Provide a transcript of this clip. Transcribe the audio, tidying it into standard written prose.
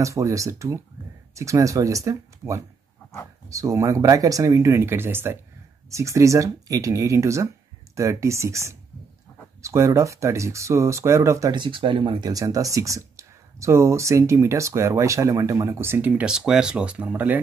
4 చేస్తే 2, 6 మైనస్ 5 చేస్తే 1. సో మనకు బ్రాకెట్స్ అనేవి ఇంటూ ఇండికేట్ చేస్తాయి. 6 3 జర్ 18, 18 2 జర్ 36, square root of 36. So square root of 36 value మనకు తెలుసు ఎంత, 6. So centimetre square, వైశాల్యం అంటే మనకు సెంటీమీటర్ స్క్వేర్స్లో వస్తుంది అనమాట. లేదంటే.